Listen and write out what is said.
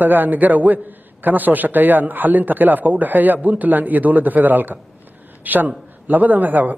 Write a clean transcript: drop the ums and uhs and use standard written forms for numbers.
Tagaan Garawe kana soo shaqeeyaan xalinta khilaafka u dhexeeya Puntland iyo dowladda federaalka. 5, labada.